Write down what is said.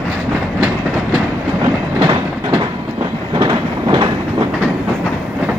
(no speech)